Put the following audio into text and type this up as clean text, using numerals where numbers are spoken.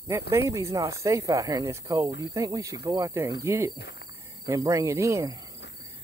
That baby's not safe out here in this cold. You think we should go out there and get it and bring it in?